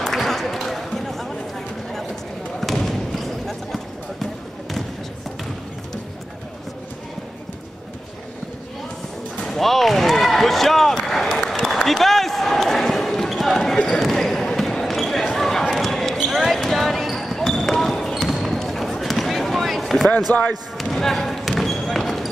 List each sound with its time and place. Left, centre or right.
0.0 s a sound: centre
2.6 s basketball bounce: centre
9.5 s basketball bounce: centre
20.3 s speech: left
20.7 s basketball bounce: centre